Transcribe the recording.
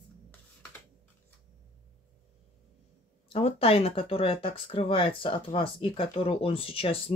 А вот тайна, которая так скрывается от вас и которую он сейчас